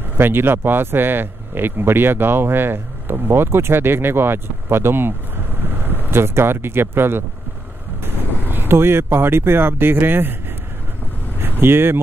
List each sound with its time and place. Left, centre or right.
0.2 s speech: right
11.6 s speech: right